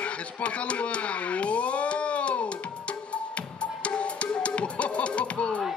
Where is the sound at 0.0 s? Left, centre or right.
Left.